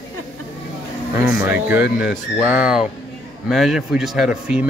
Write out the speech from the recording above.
Oh my goodness, wow. Imagine if we just had a female.